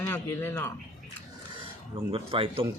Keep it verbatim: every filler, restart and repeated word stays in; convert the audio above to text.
แนวกินเลยเนาะ ลงรถไฟตรง